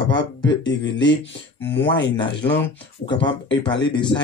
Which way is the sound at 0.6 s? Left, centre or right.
Left.